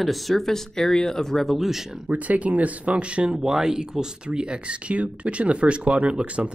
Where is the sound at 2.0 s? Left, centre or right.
Right.